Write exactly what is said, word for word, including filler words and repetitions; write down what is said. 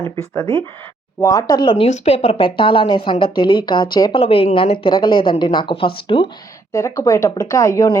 అనిపిస్తుంది. వాటర్లో news paper పెట్టాలనే సంగతి తెలియక చేపలు వేయంగానే తిరగలేదండి నాకు ఫస్ట్. తిరగకపోయేటప్పటికి అయ్యో.